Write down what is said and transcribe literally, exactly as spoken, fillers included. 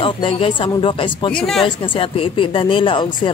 Out dahil guys, among duha ka sponsor guys nga si Ate Ipi Danila og si.